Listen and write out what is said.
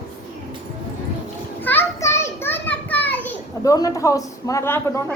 Donut house మన దాకా donut.